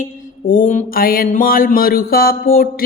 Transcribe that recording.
ஓம் அயன்மால் மருகா போற்றி.